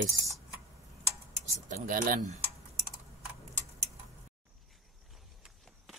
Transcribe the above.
Guys, sa tanggalan.